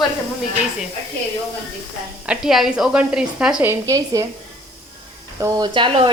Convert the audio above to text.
છે મમ્મી કહે છે 28 29 થશે એમ કહે છે. તો ચાલો.